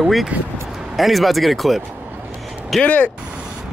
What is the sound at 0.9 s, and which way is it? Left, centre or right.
Speech, centre.